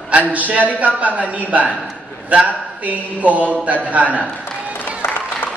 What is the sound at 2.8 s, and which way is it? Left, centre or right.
A woman's voice, right.